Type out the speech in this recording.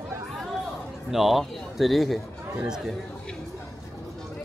No, te dije, tienes que.